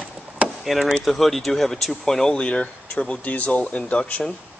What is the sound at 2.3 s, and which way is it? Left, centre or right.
Speech, centre.